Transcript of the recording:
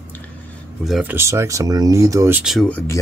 Move that up to the side because I'm going to need those two again.